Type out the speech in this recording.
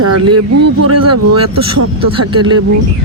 লেবু পড়ে যাবো, এত শক্ত থাকে লেবু।